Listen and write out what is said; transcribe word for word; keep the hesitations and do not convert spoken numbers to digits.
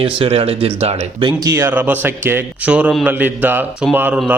ಕೊನೆಯುಸಿರೆಳೆದಿದ್ದಾಳೆ. ಬೆಂಕಿಯ ರಭಸಕ್ಕೆ ಶೋರೂಂನಲ್ಲಿದ್ದ ಸುಮಾರು.